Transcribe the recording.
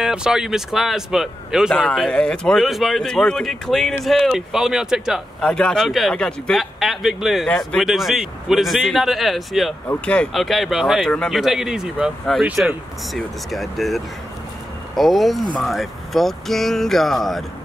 I'm sorry you missed class, but it was worth it. It's worth it. It was worth it. You looking clean as hell. Follow me on TikTok. I got you. Okay. I got you. Vic, at Vic Blends. At Vic Blends. With a Z. With a Z, not an S. Yeah. Okay. Okay, bro. Hey, you take it easy, bro. All right, you too. Appreciate you. Let's see what this guy did. Oh my fucking god.